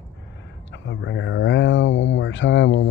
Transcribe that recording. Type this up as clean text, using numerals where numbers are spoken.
I'm gonna bring her around one more time, one